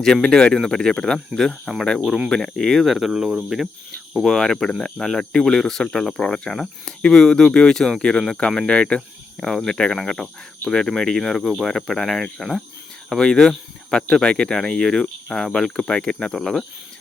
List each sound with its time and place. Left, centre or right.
0.0 s speech: centre
2.8 s speech: centre
4.3 s speech: centre
9.4 s speech: centre
16.3 s speech: centre